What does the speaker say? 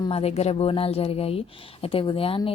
మా దగ్గర బోనాలు జరిగాయి. అయితే ఉదయాన్నే.